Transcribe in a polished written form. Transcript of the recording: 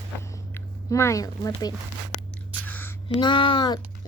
ไม่ไม่เป็น น่า